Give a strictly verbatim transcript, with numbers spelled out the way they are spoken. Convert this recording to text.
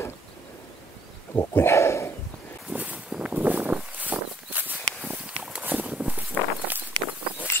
Окунь.